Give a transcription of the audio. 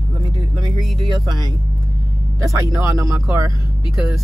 Let me hear you do your thing. That's how you know I know my car, because